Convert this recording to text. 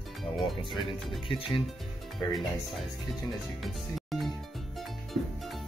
Now walking straight into the kitchen. Very nice sized kitchen, as you can see.